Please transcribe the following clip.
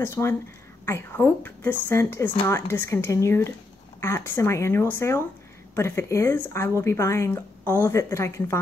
This one, I hope this scent is not discontinued at Semiannual sale, but if it is, I will be buying all of it that I can find.